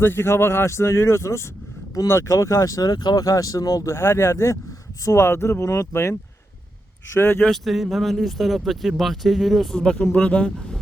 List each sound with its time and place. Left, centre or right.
0.0 s speech: left
3.2 s speech: left
7.2 s speech: left
7.5 s speech: centre
9.7 s speech: centre